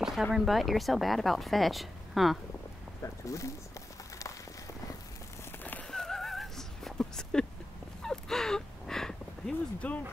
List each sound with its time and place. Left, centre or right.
0.0 s speech: centre
3.0 s speech: left
5.6 s horse: left
5.9 s a sound: centre